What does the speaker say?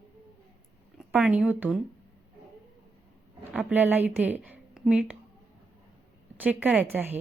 पाणी ओतून आपल्याला इथे मीठ चेक करायचं आहे.